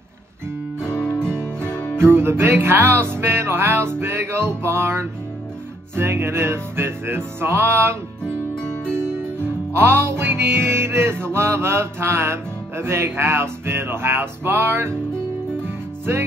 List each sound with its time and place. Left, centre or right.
0.7 s guitar: centre
1.3 s music: right
1.7 s music: centre
2.0 s music: right
8.2 s music: centre
8.9 s music: right